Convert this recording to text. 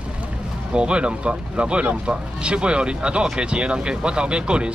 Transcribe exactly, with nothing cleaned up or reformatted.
五尾两百，六尾两百，七尾予你，啊，拄好摕钱的人家，我头家个人。